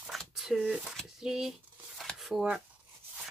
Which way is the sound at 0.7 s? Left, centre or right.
Right.